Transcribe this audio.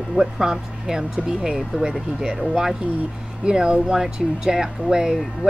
What prompted him to behave the way that he did, or why he, you know, wanted to jack away.